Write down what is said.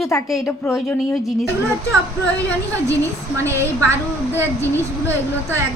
থাকে, এটা প্রয়োজনীয় জিনিস। এগুলো হচ্ছে অপ্রয়োজনীয় জিনিস, মানে এই বারুদের জিনিসগুলো, এগুলো তো।